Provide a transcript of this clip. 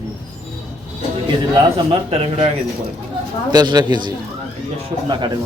KG last আপনার 1300 টাকা KG পড়ে। 1300 টাকা কেজি। শুকনা কাঠের।